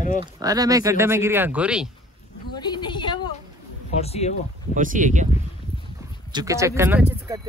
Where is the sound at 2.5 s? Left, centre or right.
Centre.